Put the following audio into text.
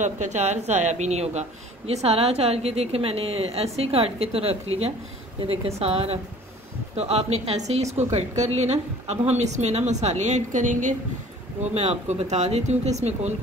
आपका अचार ज़ाया भी नहीं होगा। ये सारा अचार ये देखें मैंने ऐसे ही काट के तो रख लिया, ये देखें सारा। तो आपने ऐसे ही इसको कट कर लेना। अब हम इसमें ना मसाले ऐड करेंगे, वो मैं आपको बता देती हूँ कि इसमें कौन।